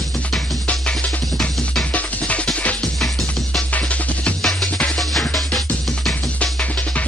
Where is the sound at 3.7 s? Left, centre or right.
Left.